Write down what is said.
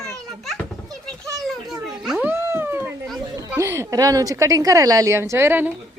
रानूची cutting करायला आली आमच्या. होय रानू?